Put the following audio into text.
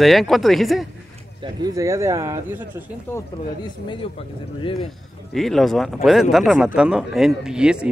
¿De allá en cuánto dijiste? De aquí, de allá de a 10,800, pero de a 10 y medio para que se lo lleven. Y los están rematando en 10 y